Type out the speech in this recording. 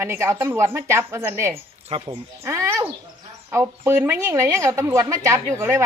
อันนี้ก็เอาตำรวจมาจับว่าซั่นเด้ ครับผม อ้าว เอาปืนมายิงแล้วยังเอาตำรวจมาจับอยู่ก็เลยว่า